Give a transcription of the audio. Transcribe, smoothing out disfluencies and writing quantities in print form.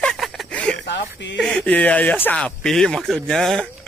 Sapi. Iya, sapi maksudnya.